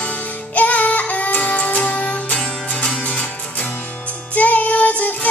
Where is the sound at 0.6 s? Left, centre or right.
Left.